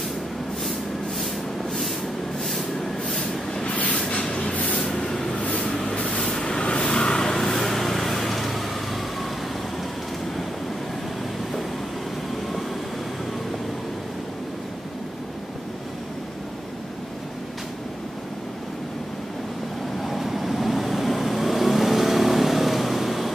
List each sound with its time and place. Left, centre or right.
3.6 s vehicle: left
4.3 s a sound: left
4.7 s vehicle: centre
5.3 s vehicle: left
6.2 s vehicle: left
6.6 s vehicle: left
6.9 s vehicle: left
7.3 s vehicle: centre
20.0 s vehicle: centre